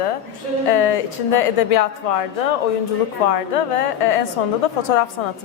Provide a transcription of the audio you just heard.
İçinde edebiyat vardı, oyunculuk vardı ve en sonunda da fotoğraf sanatı.